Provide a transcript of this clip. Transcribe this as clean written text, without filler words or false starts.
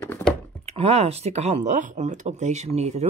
Hartstikke handig om het op deze manier te doen.